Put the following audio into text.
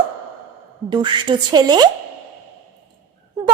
দুষ্টু ছেলে।